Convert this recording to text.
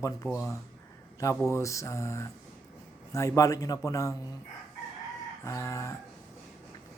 Po. Tapos naibalot nyo na po ng